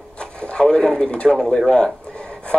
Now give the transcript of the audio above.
How are they going to be determined later on?